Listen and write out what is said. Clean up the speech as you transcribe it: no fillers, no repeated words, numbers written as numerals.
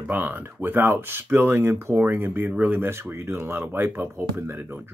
Bond without spilling and pouring and being really messy where you're doing a lot of wipe up hoping that it don't